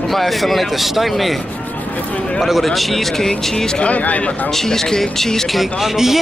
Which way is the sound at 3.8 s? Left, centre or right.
Left.